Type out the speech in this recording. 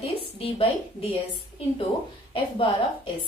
Is d by ds into f bar of s.